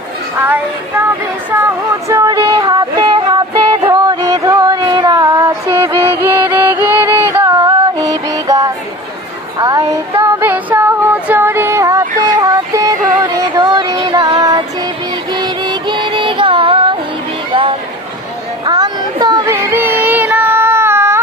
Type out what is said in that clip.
I তবে সহচরি হাতে হাতে ধরি ধরি নাচিবি গিরি গিরি গাহিবি গান। আই তবে সহচরি হাতে হাতে ধরি ধরি নাচিবি গিরি গিরি গাহিবি গান। আন্তবে বীণা।